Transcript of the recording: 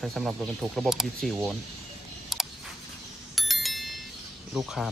ใช้สำหรับรถบรรทุกระบบ 24 โวลต์ ลูกค้า